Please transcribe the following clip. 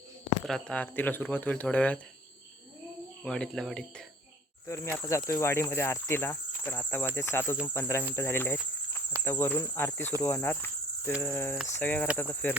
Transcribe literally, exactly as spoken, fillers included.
तर आता आरतीला सुरुवात होईल थोड्या वेळात वाडीतल्या वाडीत. तर मी आता जातोय वाडीमध्ये आरतीला. तर आता वाजले सात वाजून पंधरा मिनटं झालेले आहेत. आता वरून आरती सुरू होणार. तर सगळ्या घरात आता फिरणार.